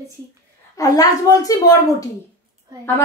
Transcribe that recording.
আর last বলছি বরবটি। আমার।